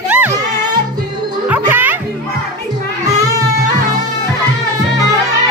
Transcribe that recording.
Okay.